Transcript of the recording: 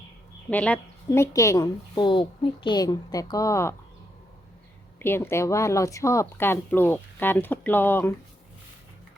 แม่รัฐไม่เก่งปลูกไม่เก่ง แต่ก็ เพียงแต่ว่าเราชอบการปลูกการทดลอง